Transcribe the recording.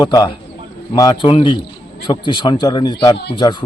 মা চণ্ডী শক্তি সঞ্চারণী তার পূজা।